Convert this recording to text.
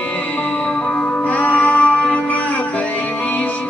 My baby's.